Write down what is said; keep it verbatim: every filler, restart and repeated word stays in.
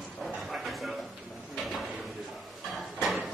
Thank you, sir.